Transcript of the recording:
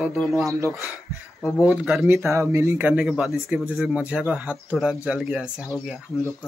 तो दोनों हम लोग वो बहुत गर्मी था, मिलिंग करने के बाद इसके वजह से मझिया का हाथ थोड़ा जल गया, ऐसा हो गया हम लोग का।